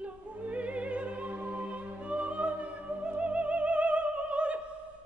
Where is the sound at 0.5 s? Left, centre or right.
Right.